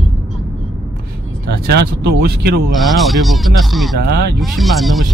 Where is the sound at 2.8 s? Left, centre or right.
Centre.